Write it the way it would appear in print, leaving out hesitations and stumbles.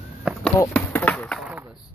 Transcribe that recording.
Hold this. Hold this.